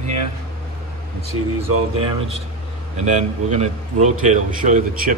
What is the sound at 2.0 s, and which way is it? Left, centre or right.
Speech, centre.